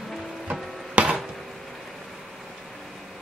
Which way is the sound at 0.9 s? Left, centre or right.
Right.